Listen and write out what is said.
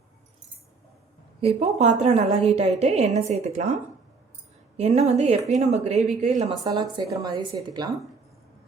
இப்போது பாத்திரம் நல்லா ஹீட் ஆகிட்டு எண்ணெய் சேர்த்துக்கலாம். எண்ணெய் வந்து எப்பயும் நம்ம கிரேவிக்கு இல்லை மசாலாவுக்கு சேர்க்குற மாதிரி சேர்த்துக்கலாம்.